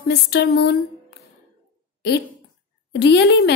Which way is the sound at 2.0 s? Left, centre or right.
Left.